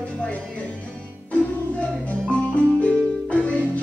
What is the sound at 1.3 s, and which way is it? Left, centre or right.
Music, centre.